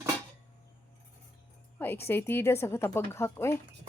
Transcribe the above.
Ay, excited sa katabaghak oy.